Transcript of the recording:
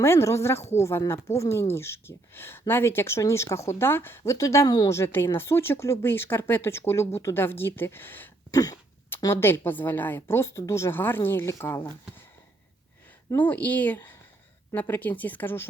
Мен розрахован на повні ніжки. Навіть якщо ніжка худа, ви туди можете і носочок любий, і шкарпеточку любу туди вдіти. Модель дозволяє. Просто дуже гарні лікала. Ну і наприкінці скажу, що